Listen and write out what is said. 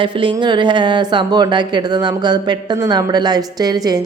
ലൈഫിൽ ഇങ്ങനൊരു സംഭവം ഉണ്ടാക്കിയെടുത്താൽ നമുക്കത് പെട്ടെന്ന് നമ്മുടെ life style change.